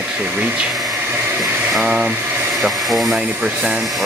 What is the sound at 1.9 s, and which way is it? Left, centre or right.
Speech, right.